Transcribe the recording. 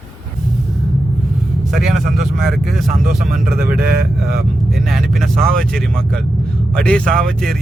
சரியான சந்தோஷமா இருக்கு. சந்தோஷம்ன்றதை விட என்ன அனுப்பின சாவச்சேரி மக்கள், அடே சாவச்சேரி.